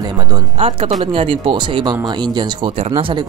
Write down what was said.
Doon. At katulad nga din po sa ibang mga Indian scooter, nasa likod